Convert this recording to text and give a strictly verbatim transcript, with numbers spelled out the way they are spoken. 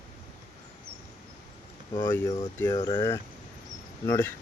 ಅಯ್ಯೋ ದೇವ್ರೇ, ನೋಡಿ.